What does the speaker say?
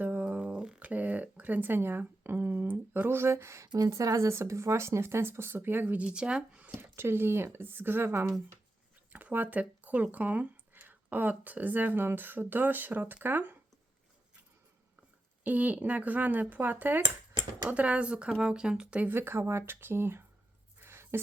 Do kręcenia róży, więc radzę sobie właśnie w ten sposób, jak widzicie, czyli zgrzewam płatek kulką od zewnątrz do środka i nagrzany płatek od razu kawałkiem tutaj wykałaczki. Jest.